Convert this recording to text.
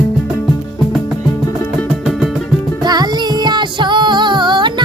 কালিয়া সোনা।